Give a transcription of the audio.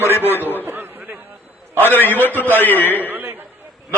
ಮರಿಬಹುದು, ಆದರೆ ಇವತ್ತು ತಾಯಿ.